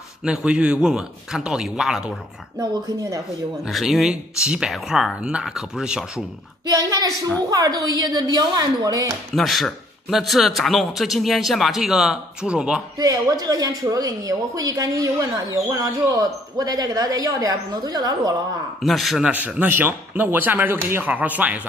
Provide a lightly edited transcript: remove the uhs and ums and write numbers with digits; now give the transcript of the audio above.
那回去问问，看到底挖了多少块。那我肯定得回去问。那是因为几百块，那可不是小数目了。对呀，你看这15块都也是2万多嘞。那是，那这咋弄？这今天先把这个出手不？对，我这个先出手给你，我回去赶紧去问他去，问了之后，我再给他再要点，不能都叫他落了啊。那是那是，那行，那我下面就给你好好算一算。